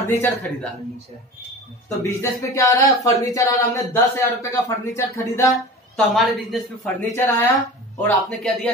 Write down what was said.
Furniture खरीदा, तो business में क्या आ रहा है? फर्नीचर आ रहा है। हमने 10,000 रुपए का फर्नीचर खरीदा तो हमारे बिजनेस में फर्नीचर आया और आपने क्या दिया?